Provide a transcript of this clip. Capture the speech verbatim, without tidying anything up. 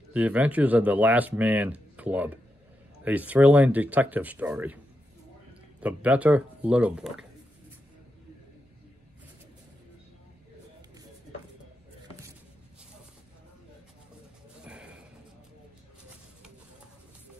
The Adventures of the Last Man Club, a thrilling detective story. The Better Little Book.